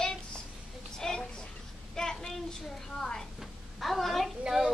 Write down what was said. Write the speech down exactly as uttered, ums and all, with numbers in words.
It's, it's, that means you're hot. I like No.